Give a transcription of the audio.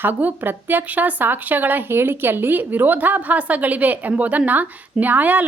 ಹಾಗೂ ಪ್ರತ್ಯಕ್ಷ ಸಾಕ್ಷ್ಯಗಳ ಹೇಳಿಕೆಯಲ್ಲಿ ವಿರೋಧಾಭಾಸಗಳಿವೆ ಎಂಬುದನ್ನು ನ್ಯಾಯಾಲಯ.